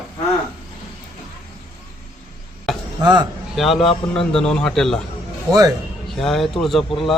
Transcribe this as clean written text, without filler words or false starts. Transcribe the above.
हा. हे आलो आपण नंदनवन हॉटेलला. होय. ह्या आहे तुळजापूरला.